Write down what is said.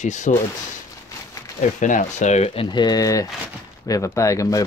She's sorted everything out. So in here we have a bag of mobile.